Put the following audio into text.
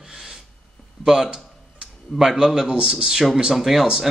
But my blood levels showed me something else.